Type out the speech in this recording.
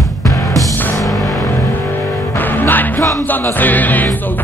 Night comes on the city so